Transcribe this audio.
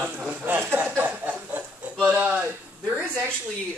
But there is actually